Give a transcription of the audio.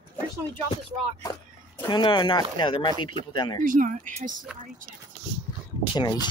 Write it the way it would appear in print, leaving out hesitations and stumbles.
First, let me drop this rock. No, no, not, no, there might be people down there. There's not. I already checked. Can I?